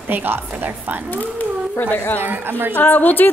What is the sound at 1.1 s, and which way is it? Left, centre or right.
Speech, left.